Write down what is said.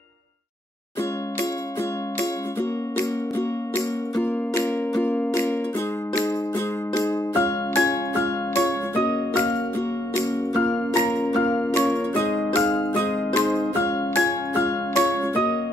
(no speech)